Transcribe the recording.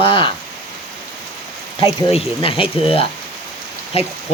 ว่า ให้เธอเห็นนะให้เธอ ให้